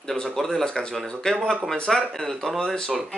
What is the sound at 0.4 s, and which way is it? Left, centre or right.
Speech, centre.